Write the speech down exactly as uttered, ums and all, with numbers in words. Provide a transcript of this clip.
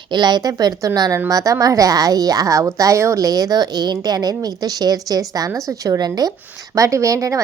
ఇలా అయితే పెడుతున్నాను అనమాట. మరి అవి అవుతాయో లేదో ఏంటి అనేది మీతో షేర్ చేస్తాను. సో చూడండి. బట్ ఇవేంటంటే.